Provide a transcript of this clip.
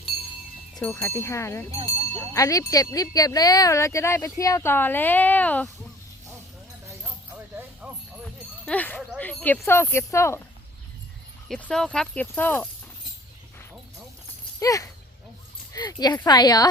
โชว์ขาที่ห้าด้วย อ่ะรีบเก็บรีบเก็บเร็ว เราจะได้ไปเที่ยวต่อแล้ว เก็บโซ่ เก็บโซ่ เก็บโซ่ครับ เก็บโซ่ อยากใส่เหรอ